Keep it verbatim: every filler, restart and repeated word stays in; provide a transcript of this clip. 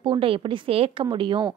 பூண்டை எப்படி சேர்க்க முடியும்?